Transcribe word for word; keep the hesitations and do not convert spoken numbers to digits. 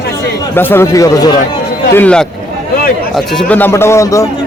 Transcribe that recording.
বেচা বিক্রি কত জোড়া? তিন লাখ। আচ্ছা, শিবের নাম্বারটা বলেন তো।